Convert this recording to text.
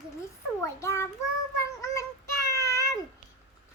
อย่างนี้สวยงามเวอร์วังอลังการ